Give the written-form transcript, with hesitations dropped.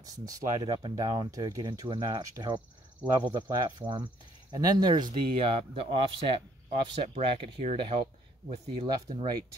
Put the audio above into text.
And slide it up and down to get into a notch to help level the platform. And then there's the offset bracket here to help with the left and right.